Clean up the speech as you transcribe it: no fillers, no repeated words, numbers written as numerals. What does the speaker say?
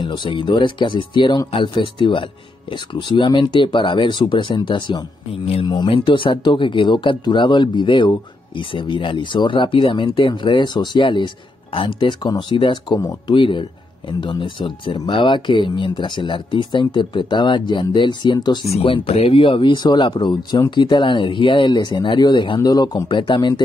Los seguidores que asistieron al festival exclusivamente para ver su presentación. En el momento exacto que quedó capturado el video y se viralizó rápidamente en redes sociales, antes conocidas como Twitter, en donde se observaba que mientras el artista interpretaba Yandel 150, sin previo aviso la producción quita la energía del escenario dejándolo completamente